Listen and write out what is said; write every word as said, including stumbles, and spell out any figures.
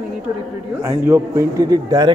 We need to reproduce. And you have painted it directly.